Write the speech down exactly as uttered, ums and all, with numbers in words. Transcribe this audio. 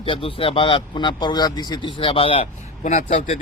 त्या दुसऱ्या भागात, पुन्हा परवा दिवशी तिसऱ्या भागात, पुन्हा चौथ्या.